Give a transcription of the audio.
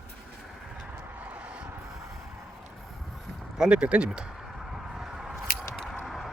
반대편 던집니다.